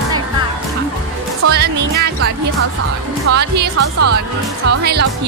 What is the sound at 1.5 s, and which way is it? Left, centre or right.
Music, right.